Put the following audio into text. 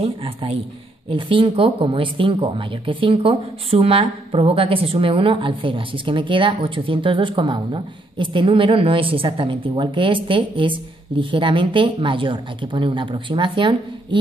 Hasta ahí. El 5, como es 5 o mayor que 5, suma, provoca que se sume 1 al 0. Así es que me queda 802,1. Este número no es exactamente igual que este, es ligeramente mayor. Hay que poner una aproximación y